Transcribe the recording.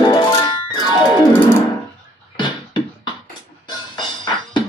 (no speech)